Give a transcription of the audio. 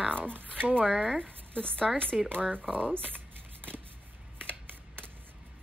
Now for the Starseed Oracles.